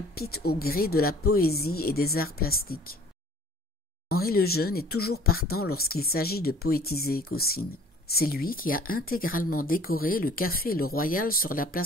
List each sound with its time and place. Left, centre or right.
0.1 s speech: left
4.1 s speech: left